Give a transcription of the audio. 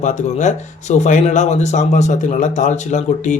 பார்த்துக்கோங்க. ஸோ ஃபைனலாக வந்து சாம்பார் சாதத்துக்கு நல்லா தாளிச்சிலாம் கொட்டி.